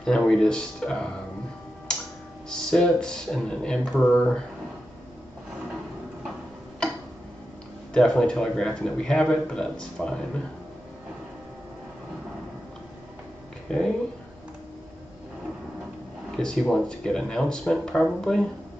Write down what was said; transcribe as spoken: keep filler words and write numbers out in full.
And then we just um, sit, and then Emperor. Definitely telegraphing that we have it, but that's fine. Okay. Guess he wants to get announcement, probably.